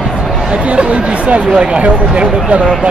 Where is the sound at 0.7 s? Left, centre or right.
Right.